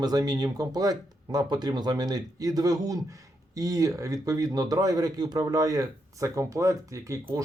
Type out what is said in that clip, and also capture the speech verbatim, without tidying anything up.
Ми замінюємо комплект, нам потрібно замінити і двигун, і відповідно драйвер, який управляє. Це комплект, який коштує.